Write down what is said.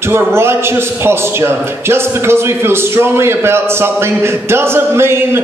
To a righteous posture. Just because we feel strongly about something doesn't mean